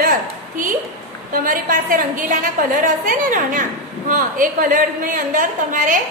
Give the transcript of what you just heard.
થી તમારી પાસે રંગીલાના કલર હશે ને નાના, હા, એ કલરની અંદર તમારે.